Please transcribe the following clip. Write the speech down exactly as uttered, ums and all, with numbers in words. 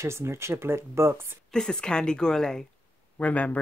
In your chiplet books. This is Candy Gourlay. Remember.